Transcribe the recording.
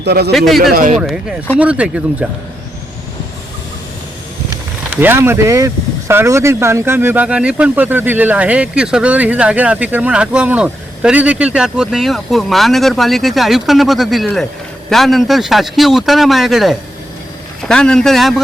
हे काय इथे समोर आहे, काय समोरच आहे की तुमच्या. यामध्ये सार्वजनिक बांधकाम विभागाने पण पत्र दिलेलं आहे की सदर ही जागेवर अतिक्रमण हटवा म्हणून, तरी देखील ते हटवत नाही. महानगरपालिकेच्या आयुक्तांना पत्र दिलेलं आहे. त्यानंतर शासकीय उतारा माझ्याकडे आहे. त्यानंतर ह्या.